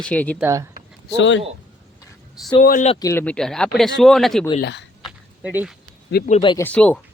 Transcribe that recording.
છે જીતા 16 કિલોમીટર. આપણે 100 નથી બોલ્યા. રેડી? વિપુલભાઈ કે 100.